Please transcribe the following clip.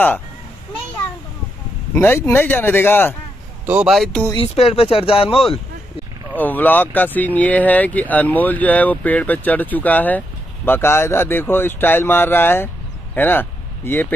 नहीं जाने देगा? तो भाई तू इस पेड़ पे चढ़ जा अनमोल। व्लॉग का सीन ये है कि अनमोल जो है वो पेड़ पे चढ़ चुका है बाकायदा, देखो स्टाइल मार रहा है, है ना। ये।